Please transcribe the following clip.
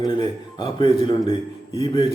ആ പേജിലുണ്ട്, ഈ പേജിൽ.